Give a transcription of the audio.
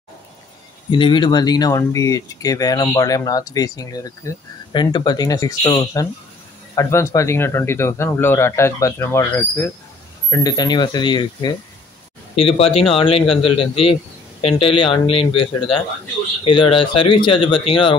இந்த வீடு பார்த்தீங்கன்னா 1 BHK Velampalayam north ஃபேஸிங்கில் இருக்குது. ரெண்ட்டு பார்த்தீங்கன்னா 6000, அட்வான்ஸ் பார்த்தீங்கன்னா 20,000. உள்ள ஒரு அட்டாச் பாத்ரூமோடு இருக்குது. ரெண்டு தனி வசதி இருக்குது. இது பார்த்தீங்கன்னா online consultancy, entirely online based தான். இதோட சர்வீஸ் சார்ஜ் பார்த்தீங்கன்னா.